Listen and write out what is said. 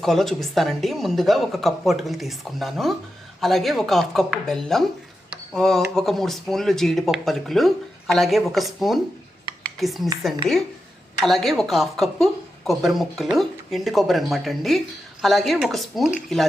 చేసుకోవాలో చూపిస్తానండి. ముందుగా ఒక కప్పు అటుకులు తీసుకున్నాను. అలాగే ఒక హాఫ్ కప్పు బెల్లం, ఒక 3 స్పూన్లు జీడిపప్పు పలుకులు, అలాగే ఒక స్పూన్ కిస్మిస్ అండి, అలాగే ఒక హాఫ్ కప్పు కొబ్బరి ముక్కలు, ఎండు కొబ్బరి అనమాట అండి, అలాగే ఒక స్పూన్.